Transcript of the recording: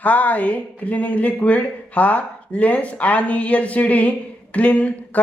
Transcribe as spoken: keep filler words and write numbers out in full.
हा आहे cleaning liquid. हा लेन्स आणि L C D clean.